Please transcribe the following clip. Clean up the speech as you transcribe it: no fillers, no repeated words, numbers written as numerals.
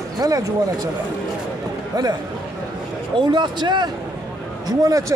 Mana juvonachalar. Mana. Ovloqcha, juvonacha.